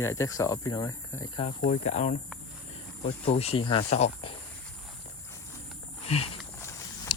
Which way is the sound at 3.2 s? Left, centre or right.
Centre.